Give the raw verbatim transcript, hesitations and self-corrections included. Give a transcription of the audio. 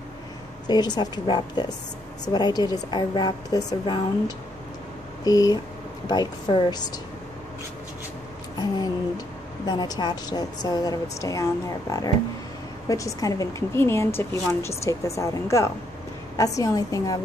So you just have to wrap this. So what I did is I wrapped this around the bike first and then attached it so that it would stay on there better, which is kind of inconvenient if you want to just take this out and go. That's the only thing I